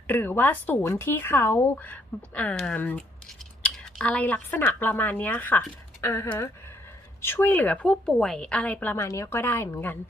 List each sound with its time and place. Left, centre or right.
0.1 s speech: left
6.0 s a woman's voice: left
9.0 s speech: left